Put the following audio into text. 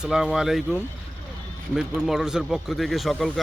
আসসালামু আলাইকুম। মিরপুর মোটরসের পক্ষ থেকে সকলকে।